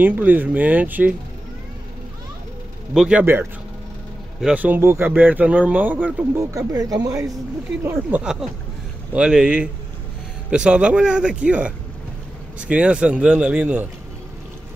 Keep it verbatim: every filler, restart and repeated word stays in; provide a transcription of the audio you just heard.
Simplesmente boquiaberto. Já sou um boca aberta normal, agora tô um boca aberta mais do que normal. Olha aí. Pessoal, dá uma olhada aqui, ó. As crianças andando ali no,